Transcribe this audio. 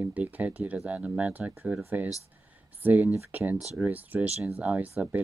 Indicated that Meta could face significant restrictions on its ability.